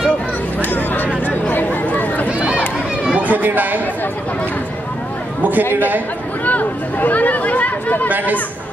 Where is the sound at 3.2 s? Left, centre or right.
Right.